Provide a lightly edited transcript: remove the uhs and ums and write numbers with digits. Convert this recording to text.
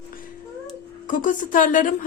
Koko Starlarım.